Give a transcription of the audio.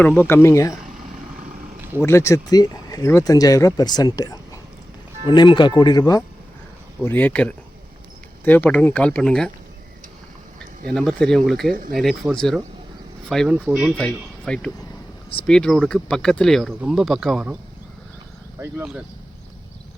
ரொம்ப கம்மிங்க. 1,75,000 ரூபா பெர் சென்ட்டு. 1.75 கோடி ரூபா ஒரு ஏக்கர். தேவைப்படுறவங்க கால் பண்ணுங்கள். என் நம்பர் தெரியும் உங்களுக்கு, 9840514152. ஸ்பீட் ரோடுக்கு பக்கத்துலேயே வரும், ரொம்ப பக்கம் வரும். 5 kilometers.